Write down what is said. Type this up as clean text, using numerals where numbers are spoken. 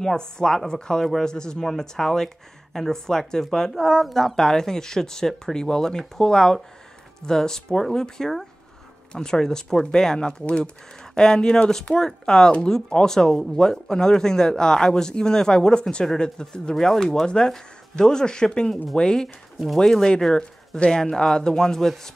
More flat of a color, whereas this is more metallic and reflective, but not bad. I think it should sit pretty well. Let me pull out the Sportloop here. I'm sorry, the Sport Band, not the loop. And, you know, the Sport Loop also, what another thing that I was, even though if I would have considered it, the reality was that those are shipping way, way later than the ones with